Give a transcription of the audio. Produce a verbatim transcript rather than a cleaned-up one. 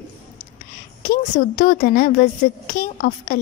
King Suddhodana was the king of a